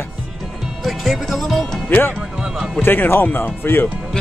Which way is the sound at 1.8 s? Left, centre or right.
Left.